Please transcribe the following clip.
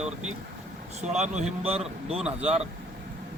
वरती 16 नोव्हेंबर 2000.